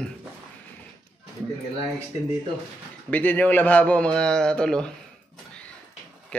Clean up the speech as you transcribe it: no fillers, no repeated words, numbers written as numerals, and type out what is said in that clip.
Bitin, kailangan extend dito. Bitin yung lababo mga tol, oh.